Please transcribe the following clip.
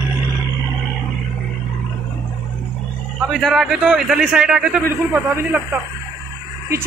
अब इधर आके तो, इधरली साइड आके तो बिल्कुल पता भी नहीं लगता कि।